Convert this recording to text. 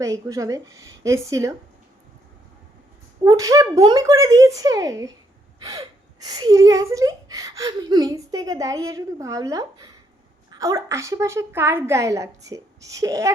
বা 21 হবে, এসছিলো, উঠে বমি করে দিয়েছে। সিরিয়াসলি, আমি নিচ থেকে দাঁড়িয়ে শুধু ভাবলাম ওর আশেপাশে কার গায়ে লাগছে, সে।